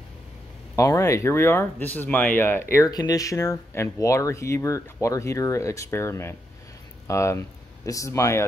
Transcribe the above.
All right, here we are. This is my air conditioner and water heater experiment. This is my